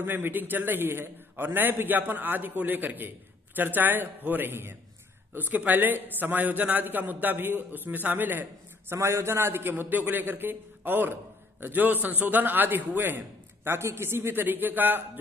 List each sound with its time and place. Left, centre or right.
0.0 s a man's voice: right
8.9 s a man's voice: right